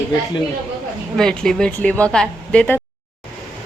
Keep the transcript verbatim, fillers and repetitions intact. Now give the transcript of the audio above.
भेटली. भेटली भेटली, मग काय देतात.